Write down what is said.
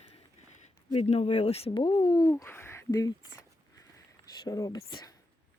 Відновилося. Бух, дивіться, що робиться.